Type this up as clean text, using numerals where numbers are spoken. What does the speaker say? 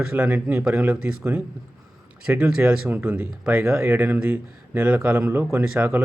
పరీక్షలన్నింటినీ పరిగణలోకి తీసుకుని షెడ్యూల్ చేయాల్సి ఉంటుంది. పైగా 7-8 నెలల కాలంలో కొన్ని శాఖల్లో.